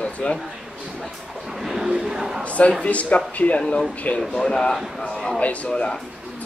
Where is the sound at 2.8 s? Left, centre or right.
Left.